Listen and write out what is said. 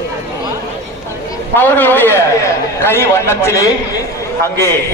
அவர்களுடைய கை வண்ணத்திலே அங்கே.